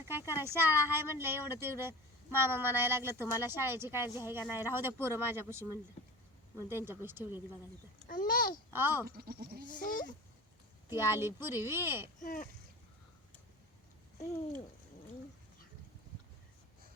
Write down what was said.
काय करा, शाळा आहे म्हणलं एवढं तेवढं. मामा म्हणायला लागलं, तुम्हाला शाळेची काळजी आहे का नाही, राहू द्या पोरं माझ्यापाशी म्हणलं, म्हणून त्यांच्यापाशी ठेवली ती बघा तिथं. आओ, ती आली पूर्वी.